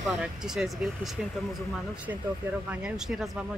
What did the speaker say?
Mubarak. Dzisiaj jest wielkie święto muzułmanów, święto ofiarowania. Już nieraz Wam o